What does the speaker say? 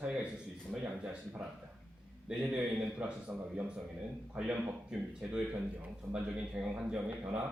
차이가 있을 수 있음을 양지하시기 바랍니다. 내재되어 있는 불확실성과 위험성에는 관련 법규 및 제도의 변경, 전반적인 경영 환경의 변화,